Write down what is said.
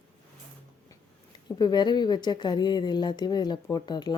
இப்போ விரவி வச்ச கறியை இது எல்லாத்தையுமே இதில் போட்டுடலாம்.